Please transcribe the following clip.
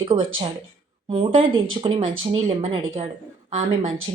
వచ్చాడు. మూటను దించుకుని మంచినీళ్ళిమ్మని అడిగాడు. ఆమె మంచి.